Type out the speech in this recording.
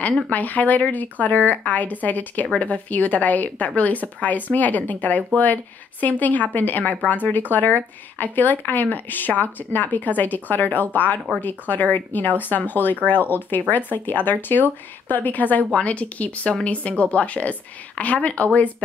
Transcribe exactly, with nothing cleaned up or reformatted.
And my highlighter declutter, I decided to get rid of a few that I that really surprised me. I didn't think that I would. Same thing happened in my bronzer declutter. I feel like I'm shocked, not because I decluttered a lot or decluttered, you know, some holy grail old favorites like the other two, but because I wanted to keep so many single blushes. I haven't always been